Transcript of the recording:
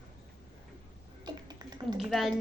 Güven.